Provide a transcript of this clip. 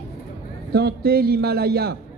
Tenter l'Himalaya.